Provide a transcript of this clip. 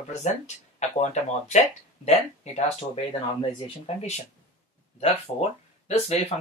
Represent a quantum object, then it has to obey the normalization condition. Therefore, this wave function.